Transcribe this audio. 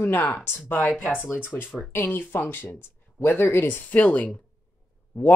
Do not bypass the lid switch for any functions, whether it is filling,